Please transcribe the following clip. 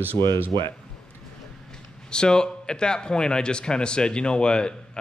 Was wet. So at that point, I just kind of said, you know what?